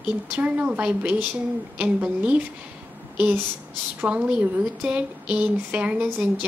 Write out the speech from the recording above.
internal vibration and belief is strongly rooted in fairness and